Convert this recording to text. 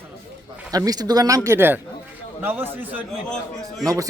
আর মিষ্টির দোকান নাম কি এটার? নবশ্রী sweet. নবশ্রী।